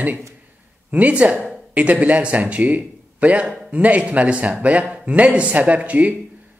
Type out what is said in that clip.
Yəni necə edə bilərsən ki, və ya nə etməlisən, və ya nədir səbəb ki,